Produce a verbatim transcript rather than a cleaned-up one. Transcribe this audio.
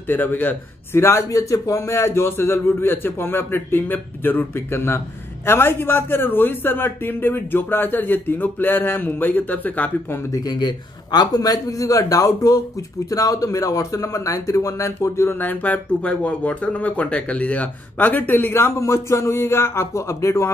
तेरह विकेट। सिराज भी अच्छे फॉर्म में है, जोश हेजलवुड भी अच्छे फॉर्म में, अपने टीम में जरूर पिक करना। एमआई की बात करें, Rohit Sharma, Tim David, Jofra Archer, ये तीनों प्लेयर हैं मुंबई की तरफ से काफी फॉर्म में दिखेंगे। आपको मैच में किसी का डाउट हो, कुछ पूछना हो तो मेरा WhatsApp number nine three one nine four zero nine five two five WhatsApp number contact कर लीजिएगा। बाकी टेलीग्राम पर मस्ट ज्वाइन होइएगा, आपको अपडेट वहां।